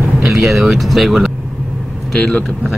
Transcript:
El día de hoy te traigo qué es lo que pasa.